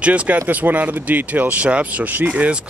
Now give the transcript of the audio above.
Just got this one out of the detail shop, so she is